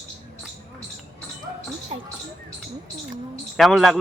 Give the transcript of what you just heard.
কেমন লাগলো?